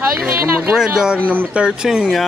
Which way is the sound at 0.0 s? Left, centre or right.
Right.